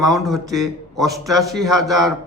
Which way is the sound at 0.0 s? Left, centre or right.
Centre.